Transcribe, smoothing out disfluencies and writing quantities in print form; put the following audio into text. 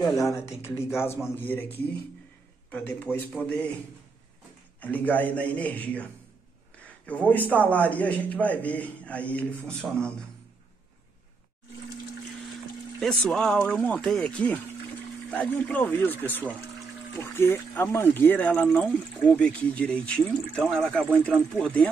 Olhar, né? Tem que ligar as mangueiras aqui para depois poder ligar aí na energia. Eu vou instalar ali, a gente vai ver aí ele funcionando. Pessoal, eu montei aqui, tá de improviso, pessoal, porque a mangueira ela não coube aqui direitinho, então ela acabou entrando por dentro.